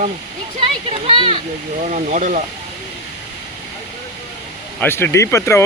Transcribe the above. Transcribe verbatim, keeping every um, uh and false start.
ಅಯ್ಯೋ, ನಾನು ನೋಡಲ್ಲ. ಅಷ್ಟು ಡೀಪ್ ಹತ್ರ.